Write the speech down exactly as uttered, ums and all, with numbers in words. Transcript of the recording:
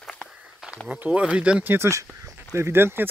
No tu ewidentnie coś, ewidentnie.